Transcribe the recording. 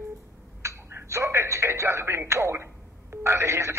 So HH has been told, and his